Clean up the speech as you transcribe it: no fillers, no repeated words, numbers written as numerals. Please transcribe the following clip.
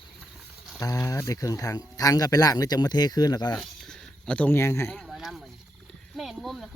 ป๊าด ได้เครื่องถัง ถังก็ไปล้างแล้วจังมาเทคืน แล้วก็เอาถุงยางให้ แม่นงมนะค